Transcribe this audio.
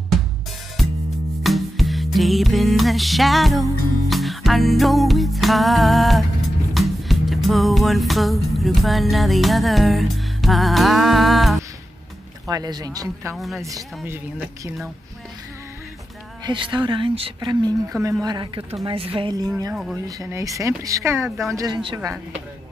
Deep in the shadows, I know it's hard to put one foot in front of the other. Ah. Olha, gente, então nós estamos vindo aqui num restaurante pra mim comemorar que eu tô mais velhinha hoje, né? E sempre escada onde a gente vai.